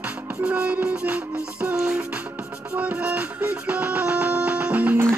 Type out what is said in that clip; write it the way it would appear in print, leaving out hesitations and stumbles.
Brighter than the sun, what has begun?